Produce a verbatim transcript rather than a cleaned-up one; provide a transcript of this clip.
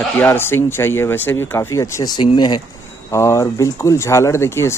हथियार सिंग चाहिए, वैसे भी काफ़ी अच्छे सिंग में है। और बिल्कुल झालर देखिए।